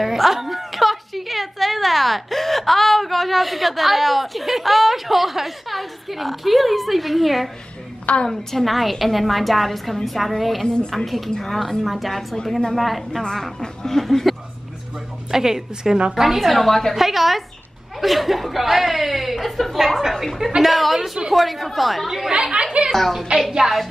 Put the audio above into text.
Oh gosh, you can't say that. Oh gosh, I have to cut that out. Oh gosh. I'm just kidding. Keely's sleeping here tonight, and then my dad is coming Saturday, and then I'm kicking her out, and my dad's sleeping in the bed. Okay, that's good enough. I need to walk every. Hey guys. Oh, God. Hey. It's the vlog. No, I'm just recording for fun. I can't. Hey, yeah.